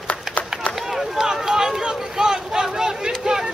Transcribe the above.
Come on, guys, come on,